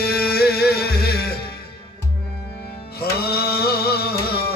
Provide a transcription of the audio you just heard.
Ha.